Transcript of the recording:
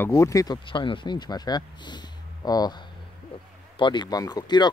A gurtnit, ott sajnos nincs mese. A padikban, amikor kirak.